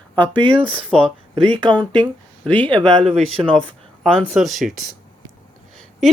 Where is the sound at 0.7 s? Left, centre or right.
Centre.